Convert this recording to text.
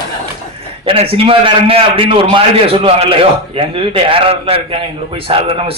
ஏன்னா சினிமாக்காரங்க அப்படின்னு ஒரு மாதிரியா சொல்லுவாங்கல்ல, ஐயோ எங்ககிட்ட யாரெல்லாம் இருக்காங்க, எங்களை போய் சாதாரணமாக.